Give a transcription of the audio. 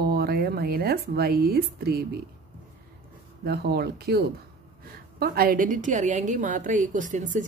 4a minus y is 3b the whole cube. അപ്പോൾ identity അറിയാമെങ്കിൽ മാത്രമേ ഈ ക്വസ്റ്റ്യൻസ്.